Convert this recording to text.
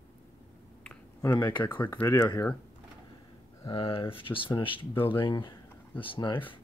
I'm going to make a quick video here. I've just finished building this knife.